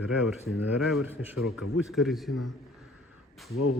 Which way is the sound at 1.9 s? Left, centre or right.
Centre.